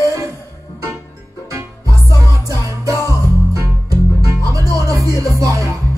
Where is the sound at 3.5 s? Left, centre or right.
Right.